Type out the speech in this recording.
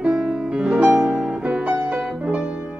(no speech)